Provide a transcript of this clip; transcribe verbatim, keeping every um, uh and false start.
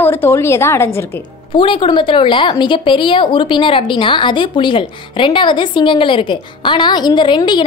ஒரு தோல்வியை தான் அடைஞ்சிருக்கு. பூனை குடும்பத்தில் உள்ள மிகப்பெரிய உறுப்பினர் அப்படின்னா அது புலிகள். ரெண்டாவது சிங்கங்கள் இருக்கு. ஆனால் இந்த ரெண்டு.